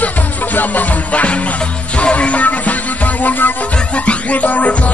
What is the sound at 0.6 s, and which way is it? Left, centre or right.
Music, left.